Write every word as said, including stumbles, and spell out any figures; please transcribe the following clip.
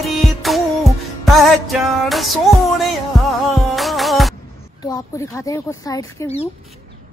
तू पहचान सोहणिया। तो आपको दिखाते हैं कुछ साइड्स के व्यू।